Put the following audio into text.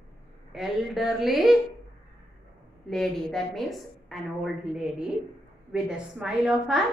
Elderly lady, that means an old lady with a smile of an